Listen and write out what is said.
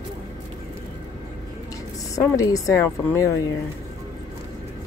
Some of these sound familiar.